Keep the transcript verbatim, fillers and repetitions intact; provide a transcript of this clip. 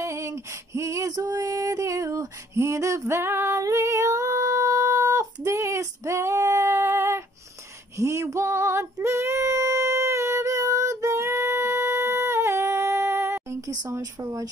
He is with you in the valley of despair. He won't leave you there. Thank you so much for watching.